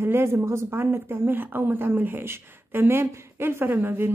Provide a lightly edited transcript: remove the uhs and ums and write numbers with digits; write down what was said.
لازم غصب عنك تعملها أو ما تعملهاش. تمام. إيه الفرق ما بين